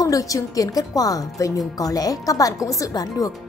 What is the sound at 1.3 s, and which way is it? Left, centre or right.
A woman's voice, left.